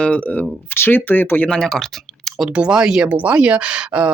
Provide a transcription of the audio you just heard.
вчити поєднання карт. От буває.